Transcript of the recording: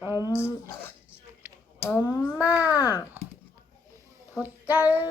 엄마, 더 잘라.